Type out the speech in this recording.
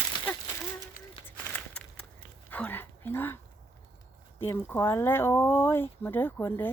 พูดนะพี่น้อง เตรียมคอนเลยโอ้ย มาเด้อคนเด้อ